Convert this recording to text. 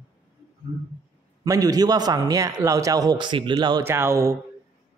มันอยู่ที่ว่าฝั่งเนี้ยเราจะเอา60หรือเราจะเอา